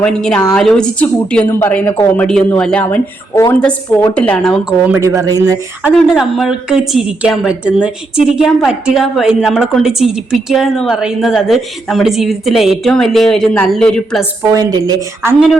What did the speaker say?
അവൻ ഇങ്ങനെ ആലോചിച്ച് കൂട്ടിയൊന്നും പറയുന്ന കോമഡിയൊന്നുമല്ല. അവൻ ഓൺ the സ്പോട്ടിലാണ് അവൻ കോമഡി പറയുന്നത്. അതുകൊണ്ട് നമ്മൾക്ക് ചിരിക്കാൻ പറ്റുന്നു. ചിരിക്കാൻ പറ്റുക, നമ്മളെ കൊണ്ട് ചിരിപ്പിക്കുക എന്ന് പറയുന്നത് അത് നമ്മുടെ ജീവിതത്തിലെ ഏറ്റവും വലിയ ഒരു നല്ലൊരു പ്ലസ് പോയിന്റ് അല്ലേ? അങ്ങനെ.